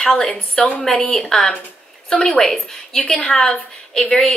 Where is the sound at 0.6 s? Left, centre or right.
Left.